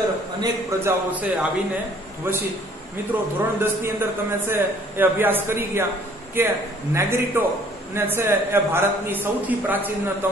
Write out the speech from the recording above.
અનેક પ્રજાઓ છે આવીને વસી. મિત્રો, ધોરણ 10 ની અંદર તમે છે એ અભ્યાસ કરી ગયા કે નેગ્રીટો ને છે એ ભારતની સૌથી પ્રાચીનતમ.